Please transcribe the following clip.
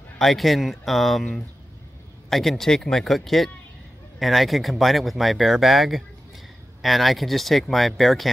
I can take my cook kit and I can combine it with my bear bag, and I can just take my